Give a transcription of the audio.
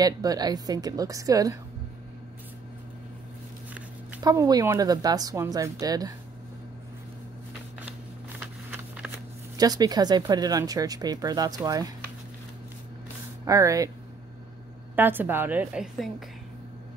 But I think it looks good. Probably one of the best ones I've did. Just because I put it on church paper, that's why. Alright. That's about it, I think.